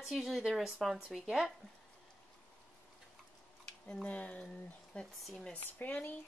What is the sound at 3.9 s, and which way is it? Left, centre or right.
A woman's voice, left.